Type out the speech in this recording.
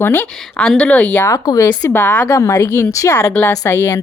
అందులో యాకు వేసి బాగా మరిగించి అర గ్లాస్ అయ్యేంత.